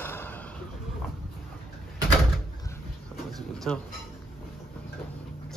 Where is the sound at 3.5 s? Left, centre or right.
Centre.